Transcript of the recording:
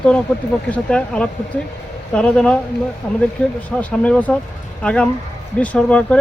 কর্তৃপক্ষের সাথে আলাপ করছি, তারা যেন আমাদেরকে সামনের বছর আগাম বীজ সরবরাহ করে।